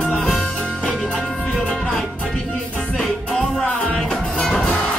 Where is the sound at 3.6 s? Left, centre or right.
Left.